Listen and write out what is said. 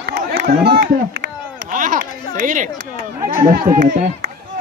चला मस्त. सही रे. मस्त खेळताय.